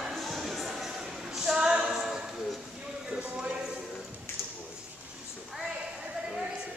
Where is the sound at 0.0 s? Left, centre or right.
Centre.